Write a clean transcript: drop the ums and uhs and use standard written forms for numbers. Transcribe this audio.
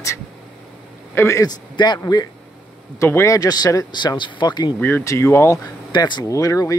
It's that weird. The way I just said it sounds fucking weird to you all. That's literally